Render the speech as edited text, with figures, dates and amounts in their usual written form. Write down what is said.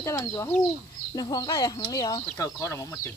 Cho lần rồi. Nó hoang cái hẳn liền. Cái khó là mà chừng.